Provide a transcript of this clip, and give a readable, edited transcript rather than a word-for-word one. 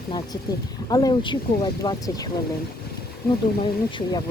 15, але очікувати 20 хвилин. Ну, думаю, ну що я буду.